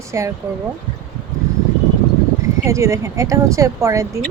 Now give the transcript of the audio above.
Share করব। এই যে দেখেন, এটা হচ্ছে পরের দিন।